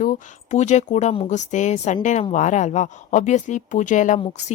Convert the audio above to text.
ಪೂಜೆ ಕೂಡ ಮುಗಿಸ್ದೆ. ಸಂಡೇ ನಮ್ಮ ವಾರ ಅಲ್ವಾ, ಆಬ್ವಿಯಸ್ಲಿ ಪೂಜೆ ಎಲ್ಲ ಮುಗಿಸಿ.